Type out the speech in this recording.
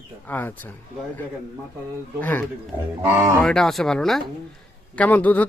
আচ্ছা। গায়ে দেখেন মাথা। হ্যাঁ, বডিটা আছে ভালো না? কেমন দুধ?